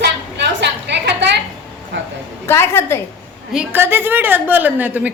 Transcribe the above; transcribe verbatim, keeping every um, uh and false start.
सांग, नाव सांग, काय खाताय? काय खाताय? ही कधीच व्हिडिओत बोलत नाही तुम्ही.